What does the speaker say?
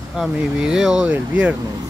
A mi video del viernes.